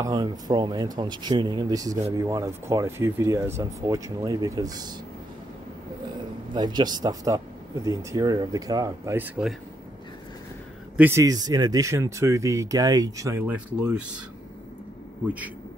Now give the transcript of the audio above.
Home from Anton's Tuning, and this is going to be one of quite a few videos, unfortunately, because they've just stuffed up the interior of the car, basically. This is in addition to the gauge they left loose, which